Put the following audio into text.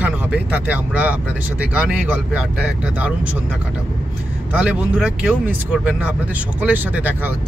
হবে, তাতে আমরা আপনাদের সাথে গানে গল্পে আড্ডায় একটা দারুণ সন্ধ্যা কাটাবো। তাহলে বন্ধুরা কেউ মিস করবেন না, আপনাদের সকলের সাথে দেখা হচ্ছে।